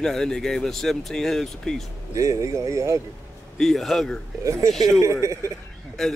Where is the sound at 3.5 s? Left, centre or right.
Centre.